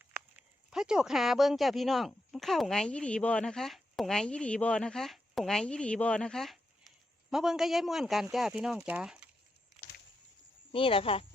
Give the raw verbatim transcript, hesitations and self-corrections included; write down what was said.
พระจกหาเบิ่งจ้าพี่น้องมันเข้าไงยี่ดีบอนะคะเข้าไงยี่ดีบอนะคะเข้าไงยี่ดีบอนะคะ มาเบิ่งกับยายม่วนกันจ้าพี่น้องจ้า นี่แหละค่ะ